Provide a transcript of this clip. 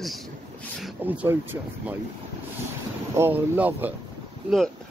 I'm so chuffed, mate. Oh, I love it. Look.